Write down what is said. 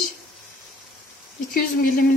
200 milim.